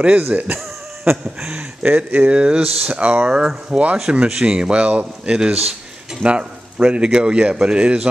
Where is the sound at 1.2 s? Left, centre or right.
Centre.